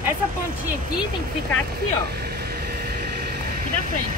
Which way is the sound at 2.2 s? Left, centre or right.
Right.